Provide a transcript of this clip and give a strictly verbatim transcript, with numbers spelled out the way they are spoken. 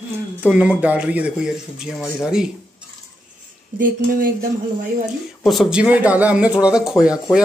तो नमक डाल रही है। देखो यार सब्जी हमारी सारी देखने में एकदम हलवाई वाली। और सब्जी में डाला हमने थोड़ा सा खोया, खोया।